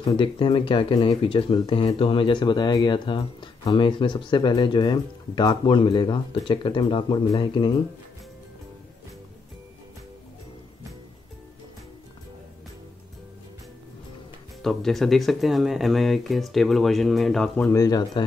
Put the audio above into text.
तो देखते हैं हमें क्या क्या नए फीचर्स मिलते हैं। तो हमें जैसे बताया गया था, हमें इसमें सबसे पहले जो है डार्क मोड मिलेगा। तो चेक करते हैं डार्क मोड मिला है कि नहीं। तो अब जैसा देख सकते हैं हमें MIUI के स्टेबल वर्जन में डार्क मोड मिल जाता है।